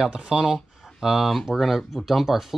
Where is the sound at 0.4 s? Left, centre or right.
Centre.